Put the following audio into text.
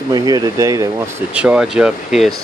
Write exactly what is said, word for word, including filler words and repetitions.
Here today that wants to charge up his.